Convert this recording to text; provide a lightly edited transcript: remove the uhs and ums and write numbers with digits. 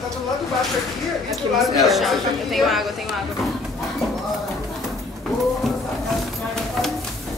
Tá do lado baixo aqui e do lado baixo aqui. Eu tenho água, eu tenho água.